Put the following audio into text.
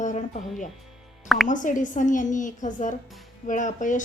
उदाहरण पाहूया. Thomas Edison यांनी 1000 वेळा अपयश.